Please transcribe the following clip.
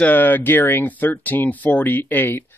Gearing 1348.